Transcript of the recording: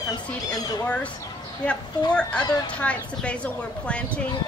From Seed Indoors. We have four other types of basil we're planting.